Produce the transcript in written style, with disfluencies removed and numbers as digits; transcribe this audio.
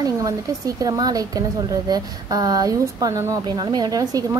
நீங்கள் வந்துட்டு சீக்கிரமாக லைக் என்ன சொல்கிறது, யூஸ் பண்ணணும் அப்படின்னாலுமே சீக்கிரமாக.